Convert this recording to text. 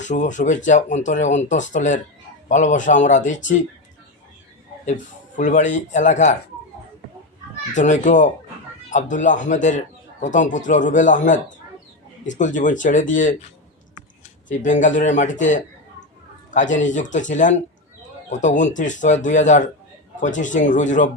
শুভেচ্ছা, অন্তরে অন্তঃস্থলের ভালোবাসা আমরা দিচ্ছি। এই ফুলবাড়ি এলাকার জনৈক আবদুল্লাহ আহমেদের প্রথম পুত্র রুবেল আহমেদ স্কুল জীবন ছেড়ে দিয়ে সেই বেঙ্গালুরুর মাটিতে কাজে নিযুক্ত ছিলেন। গত 29/6/2025 রোজ।